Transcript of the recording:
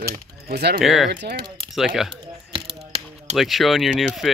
Was that a Here. railroad tire? It's like showing your new fish.